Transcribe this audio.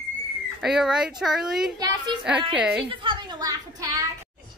Are you all right, Charlie? Yeah, she's fine. Okay. She's just having a laugh attack.